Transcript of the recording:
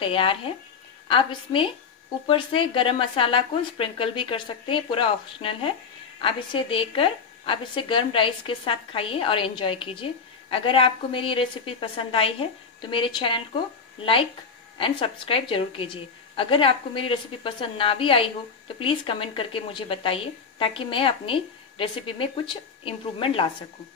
तैयार है। आप इसमें ऊपर से गरम मसाला को स्प्रिंकल भी कर सकते हैं, पूरा ऑप्शनल है। आप इसे देखकर आप इसे गर्म राइस के साथ खाइए और एंजॉय कीजिए। अगर आपको मेरी रेसिपी पसंद आई है तो मेरे चैनल को like and subscribe जरूर कीजिए। अगर आपको मेरी रेसिपी पसंद ना भी आई हो तो प्लीज़ कमेंट करके मुझे बताइए, ताकि मैं अपनी रेसिपी में कुछ इम्प्रूवमेंट ला सकूं।